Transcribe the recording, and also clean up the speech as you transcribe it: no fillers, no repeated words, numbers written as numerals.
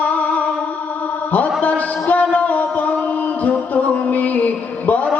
হতাশ কেন বন্ধু তুমি বড়।